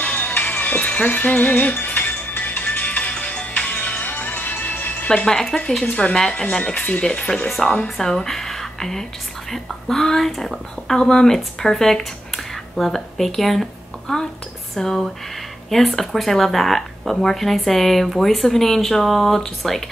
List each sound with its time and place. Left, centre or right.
0.0 s music: left
5.3 s speech: centre
5.9 s speech: left
6.1 s speech: centre
6.4 s speech: left
7.4 s a woman's voice: centre